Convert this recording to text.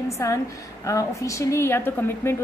इंसान ऑफिशियली या तो कमिटमेंट।